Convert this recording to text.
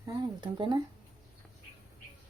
Ha, gutom ka na?